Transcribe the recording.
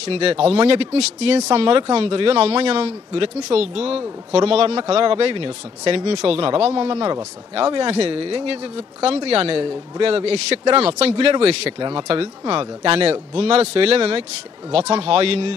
Şimdi Almanya bitmiş diye insanları kandırıyorsun. Almanya'nın üretmiş olduğu korumalarına kadar arabaya biniyorsun. Senin binmiş olduğun araba Almanların arabası. Ya abi yani kandır yani. Buraya da bir eşekleri anlatsan güler bu eşekler, anlatabildim mi abi? Yani bunları söylememek vatan hainliği.